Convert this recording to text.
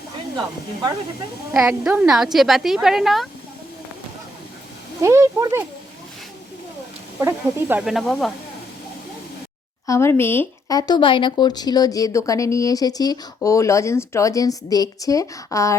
একদম না, চেবাতেই পারে না। এই পড়বে, ওটা খেতেই পারবে না বাবা। আমার মেয়ে এত বায়না করছিল যে দোকানে নিয়ে এসেছি, ও লজেন্স টজেন্স দেখছে আর।